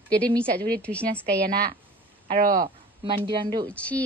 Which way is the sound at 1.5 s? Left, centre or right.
Right.